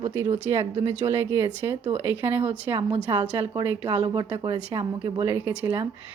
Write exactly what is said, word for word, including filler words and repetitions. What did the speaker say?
প্রতি রুচি একদমই চলে গিয়েছে। তো এখানে হচ্ছে আম্মু ঝাল ঝাল করে একটু আলু ভর্তা করেছে, আম্মুকে বলে রেখেছিলাম।